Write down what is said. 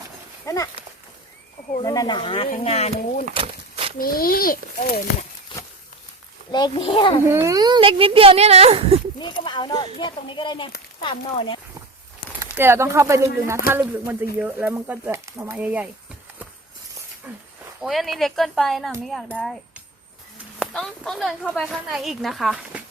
นั่นน่ะ โอ้โห นั่นน่ะหนาข้างงานู้น นี่ เออน่ะ เล็กเนี่ย อื้อหือเล็กนิดเดียวเนี่ยนะ นี่ก็มาเอาเนาะเนี่ยตรงนี้ก็ได้เนี่ยสามหน่อเนี่ย เดี๋ยวเราต้องเข้าไปลึกๆนะ ถ้าลึกๆมันจะเยอะแล้วมันก็จะหน่อไม้ใหญ่ๆ โอ้ยอันนี้เล็กเกินไปนะไม่อยากได้ ต้องเดินเข้าไปข้างในอีกนะคะ